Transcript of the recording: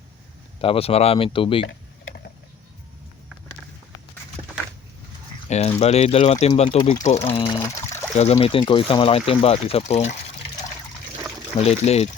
Tapos maraming tubig. Ayan, bali dalawang timbang tubig po ang gagamitin ko. Isang malaking timba at isa pong maliit-liit.